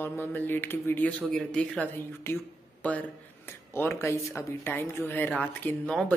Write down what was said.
Normal मैं late के videos वगैरह देख रहा था यूट्यूब पर। और गाइस अभी टाइम जो है रात के 9 बजे।